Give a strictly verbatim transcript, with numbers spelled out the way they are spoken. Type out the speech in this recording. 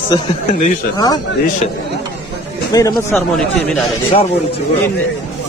نيشان نيشان مين من سارمونيتي من على سارمونيتي.